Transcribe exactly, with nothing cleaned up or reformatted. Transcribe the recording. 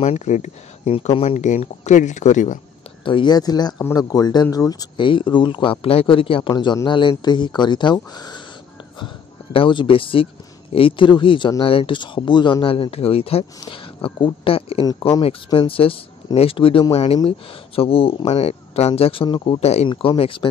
And credit, income and ଗେନ୍କୁ credit କରିବା। ତ ଇୟା ଥିଲା ଆମର ଗୋଲ୍ଡେନ୍ ରୁଲ୍ସ। ଏଇ ରୁଲ୍କୁ ଆପ୍ଲାଏ କରିକି ଆପଣ ଜର୍ନାଲ ଏଣ୍ଟ୍ରି ହିଁ କରିଥାଉ। ଏଇଟା ହେଉଛି ବେସିକ୍। ଏଇଥିରୁ ହିଁ ଜର୍ନାଲ ଏଣ୍ଟ୍ରି, ସବୁ ଜର୍ନାଲ ଏଣ୍ଟ୍ରି ହୋଇଥାଏ। ଆଉ କେଉଁଟା income expenses, next video ମୁଁ ଆଣିବି ସବୁ, ମାନେ ଟ୍ରାଞ୍ଜାକ୍ସନ୍ କେଉଁଟା ଇନକମ୍ ଏକ୍ସପେନ୍ସ।